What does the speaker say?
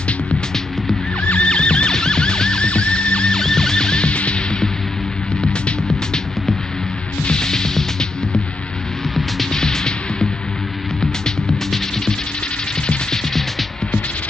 (no speech)